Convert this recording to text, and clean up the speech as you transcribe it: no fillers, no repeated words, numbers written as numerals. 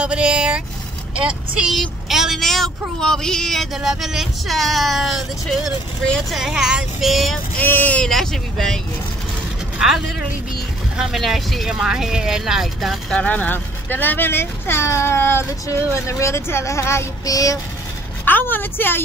Over there. Team L&L crew over here. The Love and Lit Show. The truth, the real to how it feels. Hey, that should be banging. I literally be humming that shit in my head at night. Dun, dun, dun, dun. The Love and Lit Show. The truth and the real to tell it how you feel. I want to tell you.